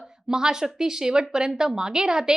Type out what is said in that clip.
महाशक्ती शेवटपर्यंत मागे राहते.